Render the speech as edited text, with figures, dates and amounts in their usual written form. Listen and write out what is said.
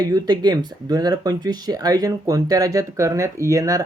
Youth games 2025चे आयोजन कोणत्या राज्यात करण्यात येणार?